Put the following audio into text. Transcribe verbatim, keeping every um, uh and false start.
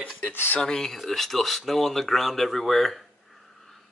It's sunny, there's still snow on the ground everywhere.